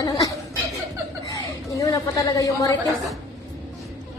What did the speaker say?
Inuna pa talaga yung marites.